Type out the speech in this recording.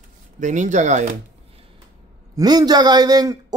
De Ninja Gaiden. Ninja Gaiden.